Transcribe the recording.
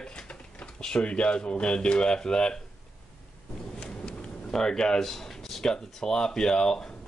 I'll show you guys what we're going to do after that. Alright guys, just got the tilapia out.